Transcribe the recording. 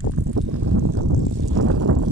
(no speech)